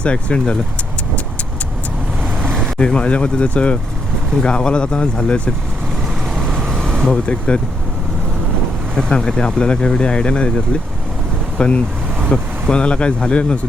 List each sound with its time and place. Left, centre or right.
0.0 s speech: left
2.7 s speech: left
6.5 s vehicle: centre
7.3 s speech: left
9.0 s speech: centre
11.5 s speech: left